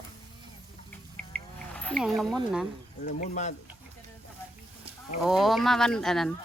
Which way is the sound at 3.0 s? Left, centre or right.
Centre.